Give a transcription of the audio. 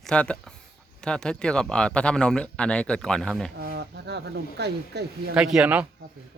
ถ้าเทียบกับพระธาตุพนมนี่อันไหนเกิดก่อนครับเนี่ย พระธาตุพนมใกล้ใกล้เคียง ใกล้เคียงเนาะ ครับผม